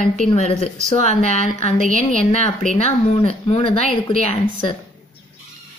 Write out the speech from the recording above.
வருது. ஸோ அந்த எண் என்ன அப்படின்னா 3. 3 தான் இதுக்குரிய ஆன்சர்.